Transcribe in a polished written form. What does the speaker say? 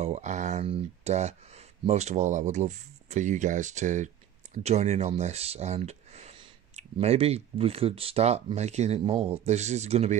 And most of all, I would love for you guys to join in on this, and maybe we could start making it more. This is going to be